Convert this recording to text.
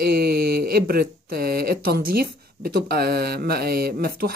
إبرة التنظيف بتبقى مفتوحة.